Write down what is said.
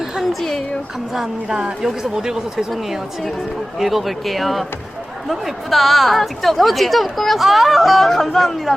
편지예요. 감사합니다. 여기서 못 읽어서 죄송해요. 집에 가서 꼭 읽어볼게요. 너무 예쁘다. 직접 꾸몄어요. 아, 감사합니다.